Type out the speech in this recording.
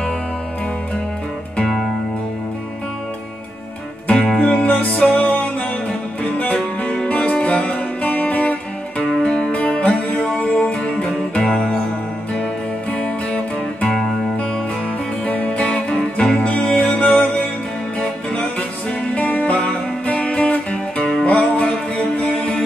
Di ko na sana pinagmasdan ang iyong ganda, at hindi na rin pinansin pa bawat ngiti.